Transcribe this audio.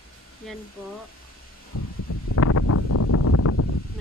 Yan po.